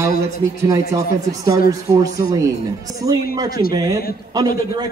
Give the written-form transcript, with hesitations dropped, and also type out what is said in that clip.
Now let's meet tonight's offensive starters for Saline. Saline Marching Band, under the direction.